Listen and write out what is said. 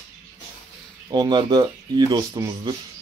Onlar da iyi dostumuzdur.